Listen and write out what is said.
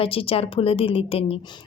चार फुलं दिली त्यांनी.